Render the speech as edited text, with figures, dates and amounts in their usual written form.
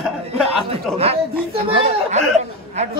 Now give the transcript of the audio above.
हात उठाउँछ।